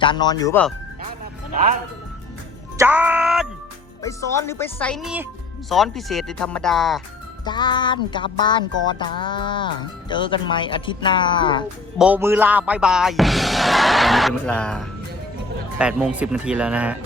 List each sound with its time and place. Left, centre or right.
0.0 s music: centre
2.7 s music: centre
4.0 s music: centre
5.6 s speech: centre
7.4 s music: centre
11.9 s speech: centre